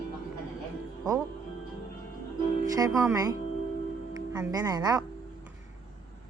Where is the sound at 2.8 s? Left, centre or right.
Centre.